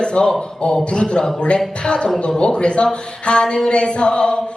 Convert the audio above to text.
부르더라고. 랩파 정도로. 그래서 하늘에서.